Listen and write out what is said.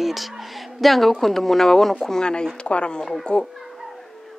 Byanga bikunda umuntu aba abona uko umwana yitwara mu rugo.